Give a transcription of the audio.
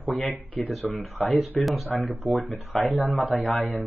Projekt geht es um ein freies Bildungsangebot mit freien Lernmaterialien.